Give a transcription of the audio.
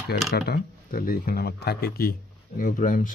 Square কাটা, তাহলে এখানে আমার থাকে কি? Mu prime.